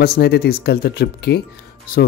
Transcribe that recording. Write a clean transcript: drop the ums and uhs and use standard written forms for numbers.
అయితే తీసుకెళ్తారు ట్రిప్కి. సో.